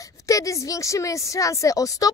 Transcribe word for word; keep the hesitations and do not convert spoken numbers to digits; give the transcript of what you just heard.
Wtedy zwiększymy szansę o sto.